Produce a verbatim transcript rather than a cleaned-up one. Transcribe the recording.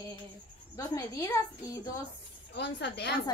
Dos medidas y dos onzas de agua.